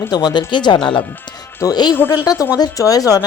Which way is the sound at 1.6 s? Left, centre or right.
Left.